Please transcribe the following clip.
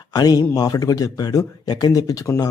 అని మా ఫ్రెండ్ కూడా చెప్పాడు. ఎక్కడి నుంచి తెప్పించుకున్నా?